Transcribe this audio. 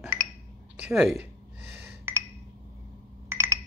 Okay.